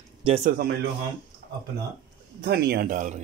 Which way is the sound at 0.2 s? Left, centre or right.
Right.